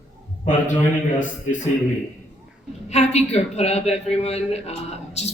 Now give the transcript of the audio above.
For joining us this evening. Happy Gurpurab, everyone. Just